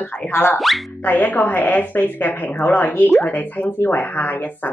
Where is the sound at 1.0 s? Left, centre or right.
Left.